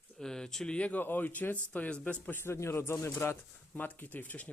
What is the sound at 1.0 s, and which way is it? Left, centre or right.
Speech, left.